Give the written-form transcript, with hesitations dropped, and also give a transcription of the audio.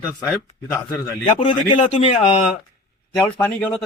साहेब तिथं हजर झाले. यापूर्वी देखील तुम्ही ज्यावेळेस पाणी गेलो.